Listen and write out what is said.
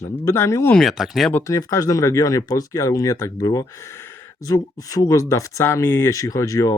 Bynajmniej u mnie tak, nie? Bo to nie w każdym regionie Polski, ale u mnie tak było. Z usługodawcami, jeśli chodzi o